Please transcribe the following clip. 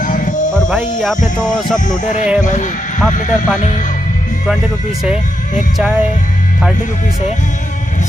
और भाई यहाँ पे तो सब लुटेरे हैं भाई। हाफ लीटर पानी 20 रुपीज़ है, एक चाय 30 रुपीज़ है।